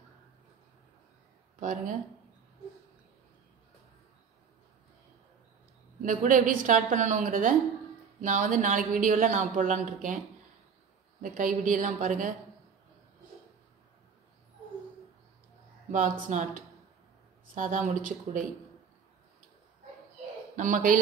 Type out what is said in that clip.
பாருங்கள், இந்த கூடை எப்படி ஸ்டார்ட் பண்ணணுங்கிறத நான் வந்து நாளைக்கு வீடியோவில் நான் போடலான் இருக்கேன். இந்த கைவிடியெல்லாம் பாருங்கள், பாக்ஸ் not, சாதா முடிச்சு கூடை. நம்ம கையில்.